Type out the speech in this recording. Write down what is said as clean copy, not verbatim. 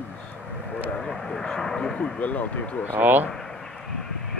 Vad den hette? 27 eller någonting tror jag. Ja.